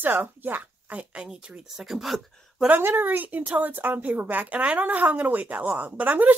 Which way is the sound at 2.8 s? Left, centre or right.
Right.